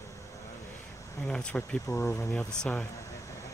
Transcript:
And that's why people were over on the other side.